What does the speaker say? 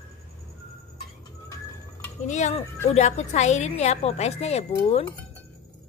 Ini yang udah aku cairin ya pop esnya ya bun.